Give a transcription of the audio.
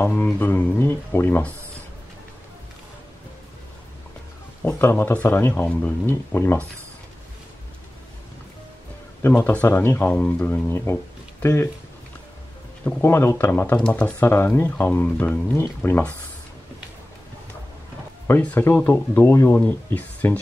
半分に折ります。折ったらまたさらに半分に折ります。で、またさらに半分に折って、で、ここまで折ったらまたまたさらに半分に折ります。はい、先ほどと同様に1センチ